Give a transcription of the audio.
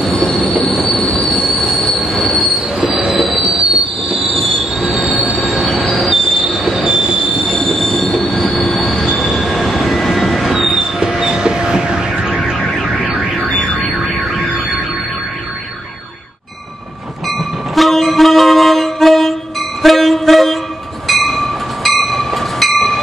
(no speech)